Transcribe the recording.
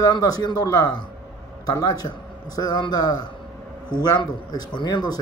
Anda haciendo la talacha, usted anda jugando, exponiéndose.